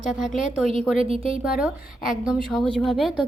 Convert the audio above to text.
থাকলে তৈরি করে দিতেই পারো একদম সহজভাবে। তো।